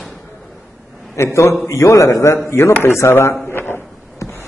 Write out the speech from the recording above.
Entonces, yo la verdad, yo no pensaba.